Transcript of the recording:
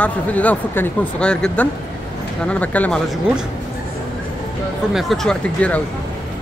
عارف الفيديو ده المفروض كان يكون صغير جدا، لأن أنا بتكلم على جوهور، المفروض ما ياخدش وقت كبير قوي.